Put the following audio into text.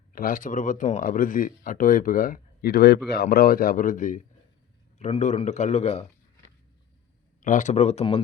రాష్ట్ర ప్రభుత్వం అభివృద్ధి అటువైపుగా, ఇటువైపుగా అమరావతి అభివృద్ధి రెండు రెండు కళ్ళుగా రాష్ట్ర ప్రభుత్వం ముందు.